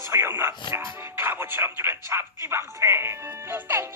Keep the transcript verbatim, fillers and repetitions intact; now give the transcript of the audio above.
소용없다. 갑오처럼 주는 잡귀 방패. 필살기.